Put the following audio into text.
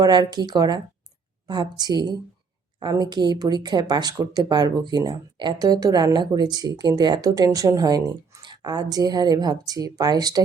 আর কি করা, ভাবছি আমি কি এই পরীক্ষায় পাশ করতে পারবো কি না। এত এত রান্না করেছি কিন্তু এত টেনশন হয়নি। আজ যে হারে ভাবছি পায়েসটা।